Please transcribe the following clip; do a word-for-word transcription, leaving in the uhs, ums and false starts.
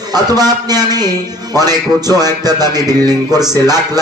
অথবা আপনি আমি অনেক উঁচু একটা দামি বিল্ডিং করছি, লাখ লাখ।